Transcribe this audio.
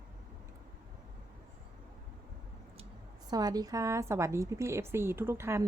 สวัสดีค่ะ สวัสดีพี่พี่ FC ทุกๆท่าน